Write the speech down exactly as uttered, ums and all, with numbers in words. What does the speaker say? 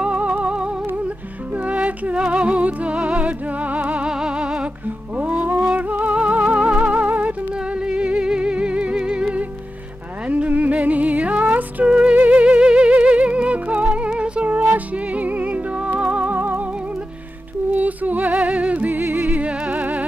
The clouds are dark o'er Ardnalee, and many a stream comes rushing down to swell the.